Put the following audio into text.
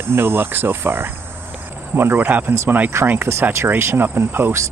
No luck so far. Wonder what happens when I crank the saturation up in post.